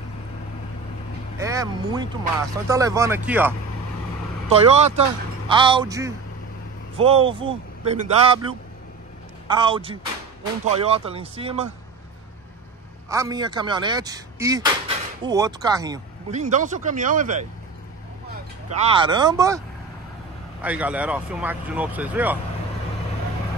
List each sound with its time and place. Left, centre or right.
1.4 s speech: centre
4.5 s speech: centre
9.5 s speech: centre
13.1 s speech: centre
20.6 s speech: centre